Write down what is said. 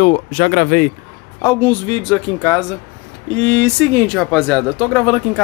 Eu já gravei alguns vídeos aqui em casa. E seguinte, rapaziada, eu tô gravando aqui em casa.